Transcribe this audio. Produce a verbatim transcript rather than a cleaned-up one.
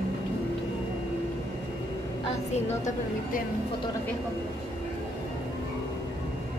Ah, sí, no te permiten fotografías con flash.